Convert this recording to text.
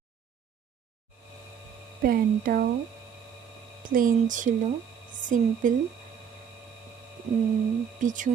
প্যান্টটাও plane ছিল, simple. পিছন।